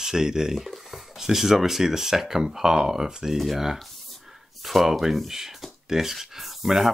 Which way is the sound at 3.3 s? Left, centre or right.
Centre.